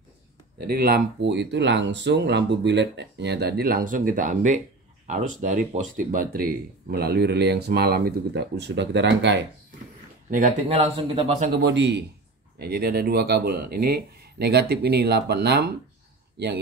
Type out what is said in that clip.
Jadi lampu itu langsung, lampu biletnya tadi langsung kita ambil arus dari positif baterai melalui relay yang semalam itu sudah kita rangkai. Negatifnya langsung kita pasang ke bodi. Ya, jadi ada dua kabel. Ini negatif ini 86, yang